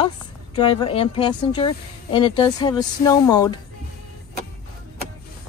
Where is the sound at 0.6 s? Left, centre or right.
Centre.